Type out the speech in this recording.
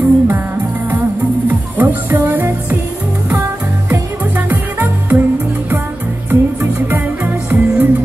马。我说的情话配不上你的鬼话，结局是尴尬事。